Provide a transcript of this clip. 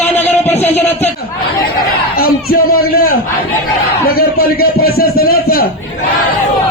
नगर प्रशासनाचा. आमच्या मागण्या नगरपालिका प्रशासनाचा.